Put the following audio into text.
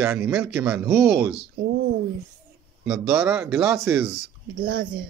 يعني milkman. Whose. Whose. نظارة glasses. Glasses.